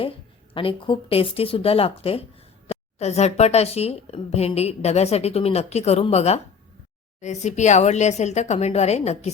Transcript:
आणि खूप टेस्टीसुद्धा लागते. तर झटपट अशी भेंडी डब्यासाठी तुम्ही नक्की करून बघा. रेसिपी आवडली असेल तर कमेंटद्वारे नक्की.